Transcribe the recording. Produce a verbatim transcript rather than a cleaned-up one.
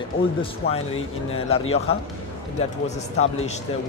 Oldest winery in uh, La Rioja that was established uh,